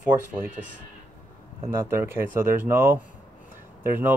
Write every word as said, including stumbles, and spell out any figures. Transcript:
Forcefully, just and that there. Okay, so there's no, there's no.